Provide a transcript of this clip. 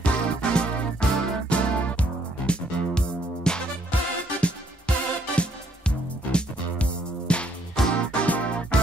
(no speech)